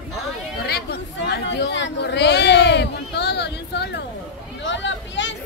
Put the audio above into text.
Corre, ay Dios, corre, con todo, y un solo. No lo pienses.